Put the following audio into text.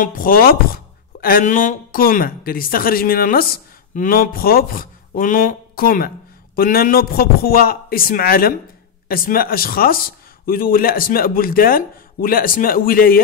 Propre، un nom commun. قال يستخرج من النص nom propre و nom commun. قلنا nom propre هو اسم علم، أسماء أشخاص ولا أسماء بلدان ولا أسماء ولايات.